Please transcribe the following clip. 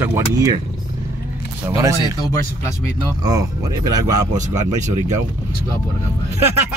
1 year. So wala si Two bars classmate, no? Oh, wala pinagwapo sa Guan bay Surigao. Mas gwapo ra ka ba?